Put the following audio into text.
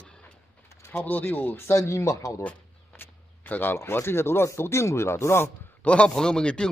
差不多得有3斤吧，差不多。晒干了，我这些都订出去了，都让朋友们给订。